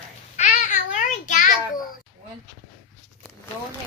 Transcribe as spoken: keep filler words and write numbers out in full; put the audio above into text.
I, I'm wearing goggles. One. Go ahead.